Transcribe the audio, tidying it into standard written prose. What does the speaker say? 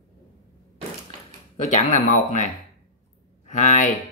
Số chẵn là 1 này, 2.